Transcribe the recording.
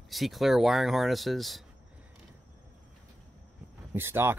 See clear wiring harnesses. We stock